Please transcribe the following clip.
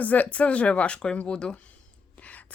Це вже важко їм буду.